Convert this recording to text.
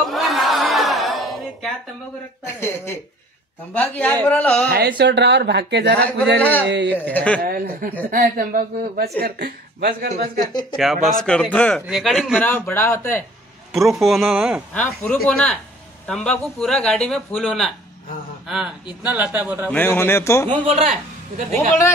अरे क्या तंबाखू रखता है? तंबाखू ಯಾಕೆ ಬರಲ್ಲ? है छोड़ रहा और भाग के जा रहा पुजारी। ये क्या है? तंबाखू बस कर, बस कर, बस कर। क्या बस करता? रिकॉर्डिंग बड़ा बड़ा होता है। प्रूफ होना ना। हाँ, प्रूफ होना, तंबाखू पूरा गाड़ी में फुल होना। हाँ, इतना लाता है बोल रहा है। नहीं होने तो? हूँ बोल रहा है इधर। वो बोल रहा।